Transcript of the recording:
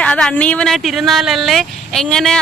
അത് അൺഈവനായിട്ട് ഇരുന്നാലല്ലേ എങ്ങനെ.